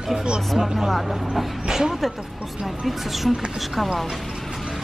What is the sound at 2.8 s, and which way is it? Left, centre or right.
Speech, centre.